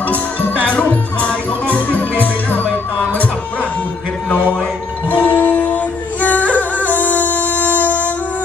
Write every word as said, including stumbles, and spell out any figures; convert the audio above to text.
แต่ลูกชายของเขาซึ่งมีใบหน้าใบตาเหมือนกับราชบุตรเพชรน้อย ผมยัง